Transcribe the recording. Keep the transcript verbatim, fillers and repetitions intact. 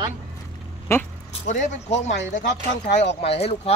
ตัวนี้เป็นโครงใหม่นะครับช่างชายออกใหม่ให้ลูกค้า